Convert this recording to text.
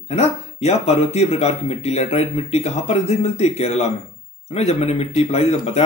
है ना, या पर्वतीय प्रकार की मिट्टी। लेटराइट मिट्टी कहां पर अधिक मिलती है? केरला में, है ना। जब मैंने मिट्टी पढ़ाई थी तब बताया।